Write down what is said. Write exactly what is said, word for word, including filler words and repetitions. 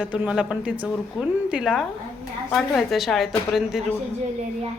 त्यातून मला पण तिचं उरकून तिला पाठवायचं शाळेत, तोपर्यंत ती ज्वेलरी.